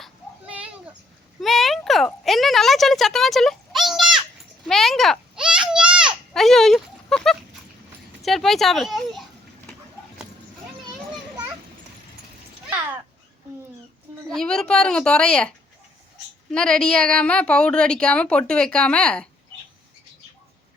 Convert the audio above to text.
Mango. என்ன நல்லா சொல்லு, சத்தமா சொல்லு. மேங்கோ. ஐயோ ஐயோ, சரி போய் சாப்பிடு. இவர் பாருங்க துறைய, இன்னும் ரெடி ஆகாம, பவுடர் அடிக்காம, பொட்டு வைக்காம.